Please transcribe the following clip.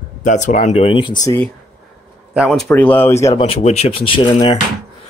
That's what I'm doing. And you can see that one's pretty low. He's got a bunch of wood chips and shit in there.